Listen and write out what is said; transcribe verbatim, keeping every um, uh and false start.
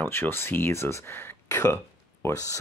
Your C's as K or S.